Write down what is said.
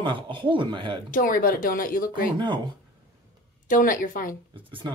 A hole in my head. Don't worry about it, Donut. You look great. Oh, no. Donut, you're fine. It's not.